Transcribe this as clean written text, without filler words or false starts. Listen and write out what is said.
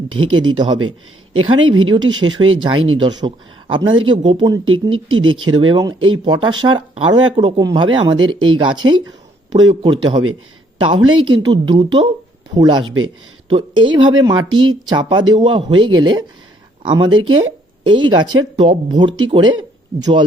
ঢেকে দিতে হবে। এখানেই ভিডিওটি শেষ হয়ে যায়নি দর্শক, আপনাদেরকে গোপন টেকনিকটি দেখিয়ে দেবো এবং এই পটাশ সার আরও একরকমভাবে আমাদের এই গাছেই প্রয়োগ করতে হবে, তাহলেই কিন্তু দ্রুত ফুল আসবে। তো এইভাবে মাটি চাপা দেওয়া হয়ে গেলে আমাদেরকে এই গাছের টব ভর্তি করে জল।